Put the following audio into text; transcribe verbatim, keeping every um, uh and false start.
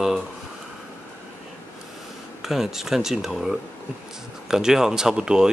呃，看看镜头了，感觉好像差不多。